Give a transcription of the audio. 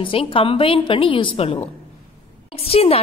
Combine பண்ணி use பண்ணுவோம். Next இந்த